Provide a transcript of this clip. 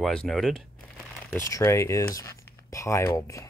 Otherwise noted, this tray is piled.